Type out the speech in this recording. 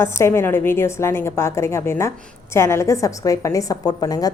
First time என்னோடய வீடியோஸ்லாம் நீங்கள் பார்க்குறீங்க அப்படின்னா சேனலுக்கு சப்ஸ்கிரைப் பண்ணி சப்போர்ட் பண்ணுங்கள்.